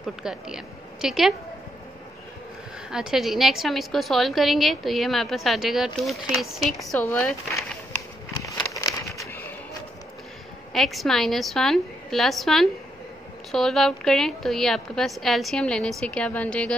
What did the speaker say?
Put कर दिया, ठीक है। अच्छा जी, नेक्स्ट हम इसको सॉल्व करेंगे तो ये हमारे पास आ जाएगा 236 over x minus 1 plus 1। Solve out करें तो ये आपके पास LCM लेने से क्या बन जाएगा?